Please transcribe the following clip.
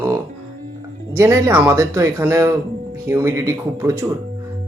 Generally আমাদের তো এখানে হিউমিডিটি খুব প্রচুর।